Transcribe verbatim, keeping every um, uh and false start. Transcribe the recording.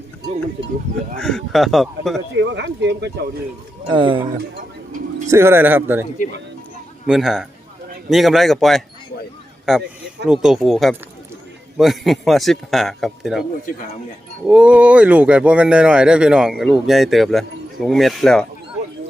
ลงมันจะดุเหลือ ครับ อันนี้ก็ซื้อว่าขันเกมเขาเจ้านี่ เออซื้อเท่าไหร่แล้วครับตอนนี้ ที่ หมื่นห้ามีกำไรกับปล่อย ครับ ลูกตัวผู้ครับ เบิ่งว่าสิบห้าครับพี่น้อง ลูกสิบหามเนี่ย โอ้ยลูกกันบ่แม่นน้อยๆได้อพี่น้อง ลูกใหญ่เติบเลยสูงเม็ดแล้ว